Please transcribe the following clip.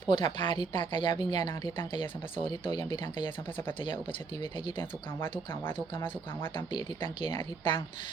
Phoṭṭhabbā ādittā, kāyaviññāṇaṃ ādittaṃ, kāyasamphasso āditto, yampidaṃ kāyasamphassapaccayā uppajjati vedayitaṃ sukhaṃ vā dukkhaṃ vā adukkhamasukhaṃ vā, tampi ādittaṃ. Kena ādittaṃ?